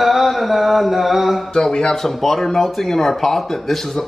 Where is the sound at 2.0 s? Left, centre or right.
Centre.